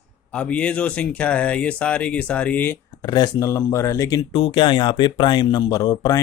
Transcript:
अब ये जो संख्या है ये सारी की सारी रैशनल नंबर है, लेकिन 2 क्या है यहाँ पे प्राइम नंबर, और प्राइम।